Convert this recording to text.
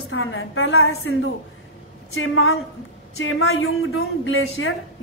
स्थान है। पहला है सिंधु चेमायुंगडुंग ग्लेशियर,